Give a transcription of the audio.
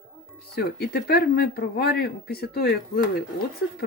Все, і тепер ми проварюємо, після того, як влили оцет,